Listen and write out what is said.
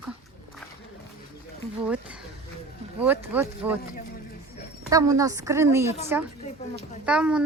Вот. Вот, вот, вот. Там у нас криниця. Там у